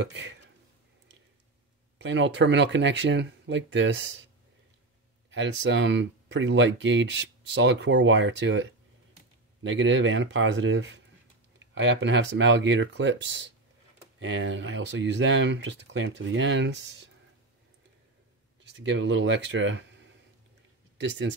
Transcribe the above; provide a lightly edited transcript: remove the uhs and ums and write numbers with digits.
Plain old terminal connection like this. Added some pretty light gauge solid core wire to it. Negative and a positive. I happen to have some alligator clips, and I also use them just to clamp to the ends, just to give it a little extra distance.